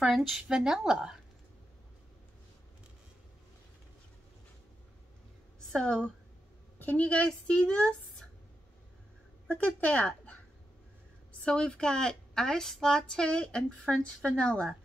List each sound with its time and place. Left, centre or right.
0.0 s a woman's voice: centre
5.7 s a woman's voice: centre
9.8 s speech: centre
11.4 s a woman's voice: centre